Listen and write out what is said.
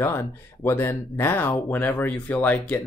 Done. Well, then now, whenever you feel like getting